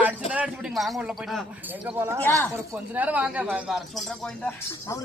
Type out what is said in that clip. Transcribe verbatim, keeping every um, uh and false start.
அடிச்சு அடிச்சு போட்டீங்க, வாங்க உள்ள போயிட்டு வாங்க. எங்க போலாம்? ஒரு கொஞ்ச நேரம் வாங்க, வ- வர சொல்றேன் கோயிந்தா.